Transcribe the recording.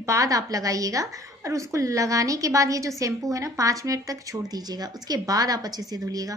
बाद आप लगाइएगा। और उसको लगाने के बाद ये जो शैम्पू है ना 5 मिनट तक छोड़ दीजिएगा, उसके बाद आप अच्छे से धुलिएगा।